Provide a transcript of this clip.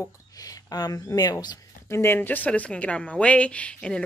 meals. And then just so this can get out of my way, and then.